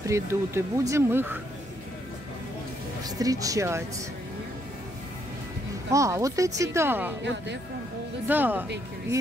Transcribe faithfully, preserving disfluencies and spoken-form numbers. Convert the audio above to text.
Придут, и будем их встречать. А, вот эти, да. Вот, да.